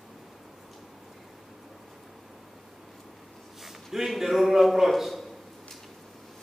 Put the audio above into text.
Doing the rural approach.